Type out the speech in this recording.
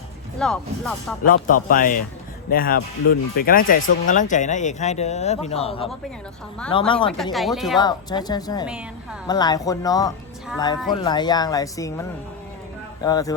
รอบต่อไป รอบต่อไปนะครับ ลุ้นเป็นกำลังใจ ส่งกำลังใจนางเอกให้เด้อพี่น้องครับ บ่เป็นหยังดอกค่ะ มา เนาะ มาฮอดตอนนี้ โอ้ ถือว่า ใช่ใช่ใช่ แม่นค่ะ มันหลายคนเนาะ ใช่ หลายคนหลายอย่างหลายสิ่งมัน แม่น ก็ถือ